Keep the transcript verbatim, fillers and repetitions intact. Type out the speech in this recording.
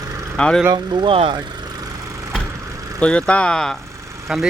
เอาเดี๋ยวลองดูว่า โตโยต้า คันนี้